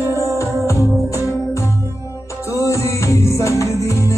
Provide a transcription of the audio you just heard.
तू जी सकदी।